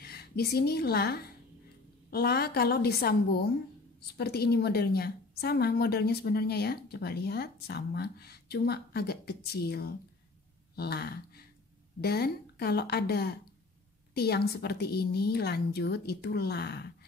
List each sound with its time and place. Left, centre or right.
0.0 s a woman's voice: left
10.8 s a sound: left
12.0 s a woman's voice: left